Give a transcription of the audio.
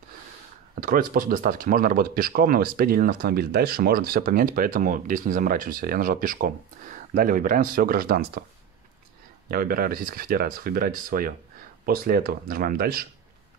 Откроет способ доставки. Можно работать пешком, на велосипеде или на автомобиле. Дальше можно все поменять, поэтому здесь не заморачиваемся. Я нажал пешком. Далее выбираем свое гражданство. Я выбираю Российская Федерация. Выбирайте свое. После этого нажимаем дальше.